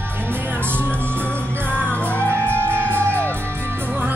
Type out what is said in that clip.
And then I shouldn't look down. You know.